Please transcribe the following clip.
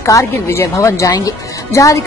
कारगिल विजय भवन जाएंगे, जहां।